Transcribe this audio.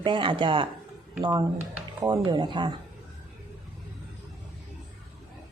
แป้งอาจจะนอนก้นอยู่นะคะ